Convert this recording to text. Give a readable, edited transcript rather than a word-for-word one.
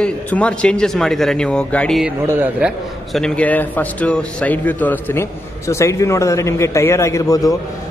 ಸುಮಾರು ಚೇಂಜಸ್ ಮಾಡಿದ್ದಾರೆ ನೀವು ಗಾಡಿ ನೋಡೋದಾದರೆ. ಸೊ ನಿಮಗೆ first side view ತೋರಿಸ್ತೀನಿ. So side view ನೋಡೋದಾದರೆ ನಿಮಗೆ ಟೈಯರ್ ಆಗಿರ್ಬೋದು.